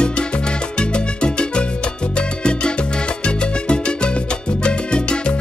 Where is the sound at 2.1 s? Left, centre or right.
Left.